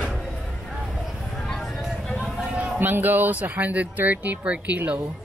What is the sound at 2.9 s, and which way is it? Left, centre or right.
Speech, right.